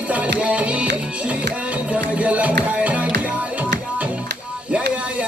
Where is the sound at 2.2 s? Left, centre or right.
Right.